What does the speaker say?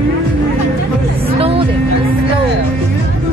Snow देखो, snow.